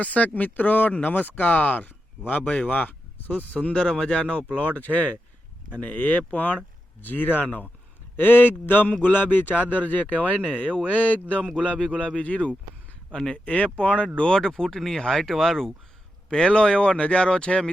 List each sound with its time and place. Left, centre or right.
0.0 s speech: left
2.4 s speech: left; by 15.7 s centre
16.3 s speech: centre